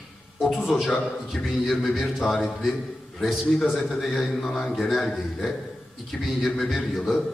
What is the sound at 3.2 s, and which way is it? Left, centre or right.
A man's voice, centre.